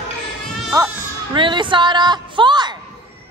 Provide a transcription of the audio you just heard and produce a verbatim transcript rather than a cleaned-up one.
Oh, really, Sarah? Four!